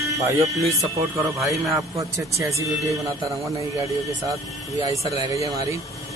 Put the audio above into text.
भाइयों please support करो भाई, मैं आपको अच्छे अच्छे ऐसी वीडियो बनाता रहूँगा नई गाड़ियों के साथ। अभी आइसर रह गई है हमारी।